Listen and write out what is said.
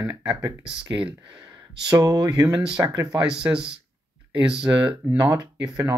An epic scale. So human sacrifices is not a phenomenon.